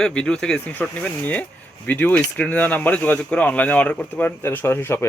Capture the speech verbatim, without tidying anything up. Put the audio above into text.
Video থেকে screenshot নেবেন, নিয়ে ভিডিও স্ক্রিনে দেওয়া নাম্বারে যোগাযোগ করে অনলাইনে অর্ডার করতে পারেন, তাহলে সরাসরি শপে।